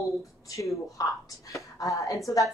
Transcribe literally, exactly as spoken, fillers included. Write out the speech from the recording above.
To hot. Uh, and so that's